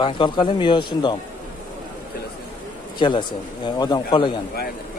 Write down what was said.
Bank orqalimi yo shundoqmi? Ikkalasi. Ikkalasi. Odam xohlagan.